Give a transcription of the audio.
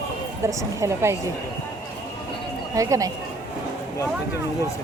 दर्शन घ्यायला पाहिजे, आहे का नाही?